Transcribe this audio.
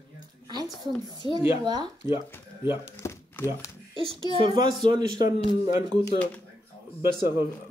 1 von 10 Ja. nur? Ja. Ich gehe. Für was soll ich dann eine gute, bessere